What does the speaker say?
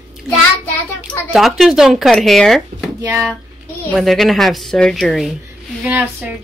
Doctors don't cut hair. Yeah. When they're gonna have surgery. You're gonna have surgery.